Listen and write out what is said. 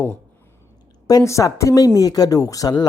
เป็นสัตว์ที่ไม่มีกระดูกสันหลัง